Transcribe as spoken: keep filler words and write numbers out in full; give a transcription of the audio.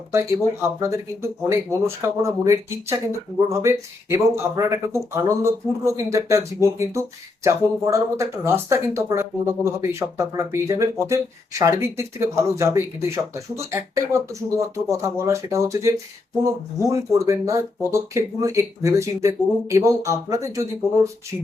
সপ্তাহে এবং আপনাদের কিন্তু অনেক মনস্কামনা, মনের ইচ্ছা কিন্তু পূরণ হবে এবং আপনারা একটা খুব আনন্দপূর্ণ কিন্তু একটা জীবন কিন্তু যাপন করার মতো একটা রাস্তা কিন্তু আপনারা কোনো না কোনোভাবে এই সপ্তাহ আপনারা পেয়ে যাবেন। অতএব সার্বিক দিক থেকে ভালো যাবে কিন্তু এই সপ্তাহে। শুধু একটাই মাত্র শুধুমাত্র কথা বলা, সেটা হচ্ছে যে কোনো ভুল করবেন না, পদক্ষেপগুলো একটু ভেবেচিন্তে করুন এবং আপনাদের যদি কোনো।